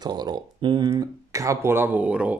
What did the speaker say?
Toro, un capolavoro.